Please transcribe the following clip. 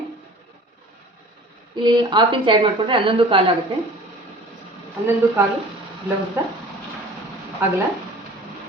ಇಲ್ಲಿ half inch add ಮಾಡಿಕೊಂಡ್ರೆ 11.25 ಆಗುತ್ತೆ. 11.25 ಬ್ಲೌಸ್ದ ಅಗಲ.